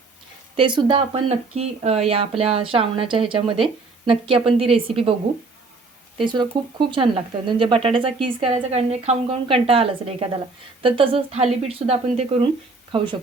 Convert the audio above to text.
ते सुद्धा आपण नक्की या आपल्या श्रावणाच्या ह्याच्यामध्ये नक्की आपण ती रेसिपी बघू. ते सुद्धा खूप खूप छान लागतं. म्हणजे बटाट्याचा किस करायचा, कारण खाऊन खाऊन कंटाळा आला असेल एखाद्याला, तर तसंच थालीपीठसुद्धा आपण ते करून खाऊ शकतो.